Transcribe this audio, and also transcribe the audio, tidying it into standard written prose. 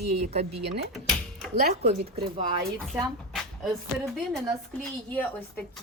Цієї кабіни легко відкривається. З середини на склі є ось такі.